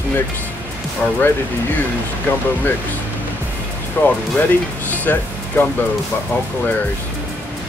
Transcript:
Mix, or ready to use gumbo mix. It's called Ready Set Gumbo by Uncle Larry's.